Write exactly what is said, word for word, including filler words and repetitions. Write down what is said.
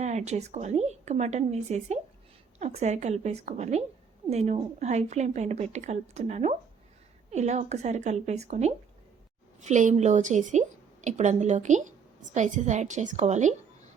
Add చేసుకోవాలి. ఇంకా mutton వేసేసి ఒకసారి కలిపేసుకోవాలి. నేను హై ఫ్లేమ్ పైన పెట్టి కలుపుతున్నాను. ఇలా ఒకసారి కలిపేసుకొని ఫ్లేమ్ లో చేసి ఇప్పుడు అందులోకి స్పైసెస్ యాడ్ చేసుకోవాలి.